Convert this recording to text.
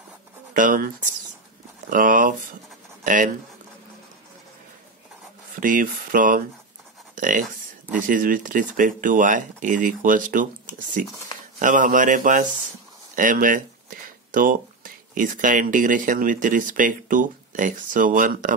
Terms of n free from x, this is with respect to y, is equals to c. अब हमारे पास m है, तो इसका integration with respect to x, so 1.